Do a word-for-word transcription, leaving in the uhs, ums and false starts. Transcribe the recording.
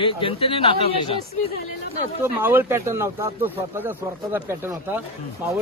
जनतेने नाकारले का? यशस्वी झालेला. नाही, तो मावळ पॅटर्न नव्हता, तो स्वतःचा स्वार्थाचा पॅटर्न होता मावळ.